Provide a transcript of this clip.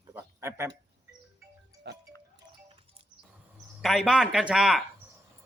เดี๋ยวก่อนแป๊บแป๊บ ไก่บ้านกัญชา